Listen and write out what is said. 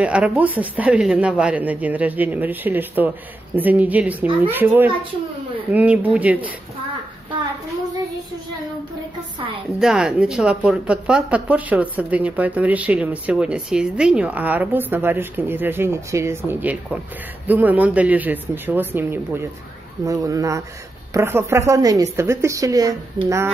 Арбуз оставили на Варя на день рождения. Мы решили, что за неделю с ним ничего не будет. Потому что здесь уже, ну, прикасается. Да, начала подпорчиваться дыня, поэтому решили мы сегодня съесть дыню, а арбуз на Варюшкин день рождения через недельку. Думаем, он долежит, ничего с ним не будет. Мы его на прохладное место вытащили на...